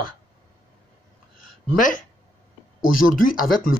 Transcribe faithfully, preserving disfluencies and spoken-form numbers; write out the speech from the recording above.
Mais aujourd'hui, avec le